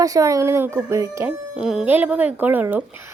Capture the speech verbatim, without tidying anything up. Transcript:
വശമാണെങ്കിലും നിങ്ങൾക്ക് ഉപയോഗിക്കാം. എന്റെ കയ്യിലിപ്പോൾ ഫെവിക്കോളുള്ളൂ.